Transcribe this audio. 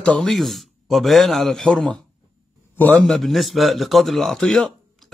تغليظ وبيان على الحرمة. وأما بالنسبة لقدر العطية.